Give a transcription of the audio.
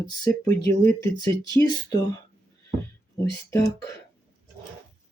Це поділити це тісто ось так.